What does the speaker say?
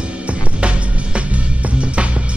(no speech)